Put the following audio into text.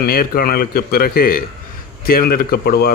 நேர்காணலுக்கு பிறகு தேர்ந்தெடுக்கப்படுவார்.